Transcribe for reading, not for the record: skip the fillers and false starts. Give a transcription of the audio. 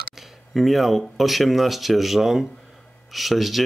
Miał 18 żon, 60